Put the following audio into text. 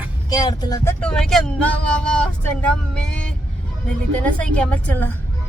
കേരളത്തിലത്തെ എട്ടുമ്പോഴേക്ക് എന്താ അവസ്ഥ എന്റെ അമ്മേ. ഡൽഹി തന്നെ സഹിക്കാൻ പറ്റില്ല.